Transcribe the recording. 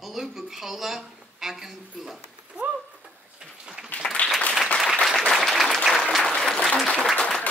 Olubukola Akinfula.